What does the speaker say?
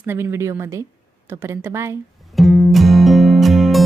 नवीन व्हिडिओमध्ये. तोपर्यंत बाय.